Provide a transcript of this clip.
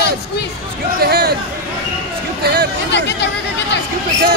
Squeeze. Scoop the head. Scoop the head. Get there, get there, Ruger, get there. Scoop his head.